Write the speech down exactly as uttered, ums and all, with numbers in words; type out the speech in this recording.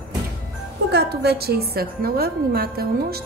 Когато вече е изсъхнала, внимателно ще